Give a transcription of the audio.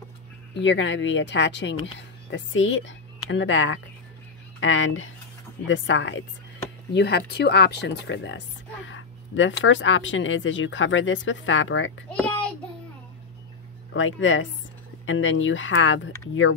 You're going to be attaching the seat and the back and the sides. You have two options for this. The first option is you cover this with fabric like this, and then you have your